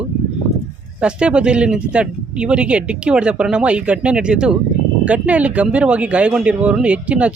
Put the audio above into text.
ರಸ್ತೆ ಬದಿಯಲ್ಲಿ ನಿಂತಿದ್ದ ಇವರಿಗೆ ಡಿಕ್ಕಿ ಹೊಡೆದ ಪರಿಣಾಮ ಈ ಘಟನೆ ನಡೆದಿದ್ದು, ಘಟನೆಯಲ್ಲಿ ಗಂಭೀರವಾಗಿ ಗಾಯಗೊಂಡಿರುವವರನ್ನು ಹೆಚ್ಚಿನ.